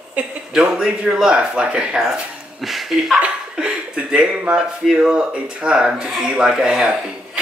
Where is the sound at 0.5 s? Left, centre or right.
Centre.